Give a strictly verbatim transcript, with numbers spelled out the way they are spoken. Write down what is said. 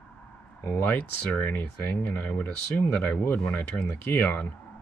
lights or anything, and I would assume that I would when I turn the key on.